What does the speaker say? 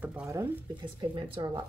The bottom, because pigments are a lot